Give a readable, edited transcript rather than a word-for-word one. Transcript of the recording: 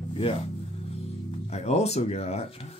Yeah. I also got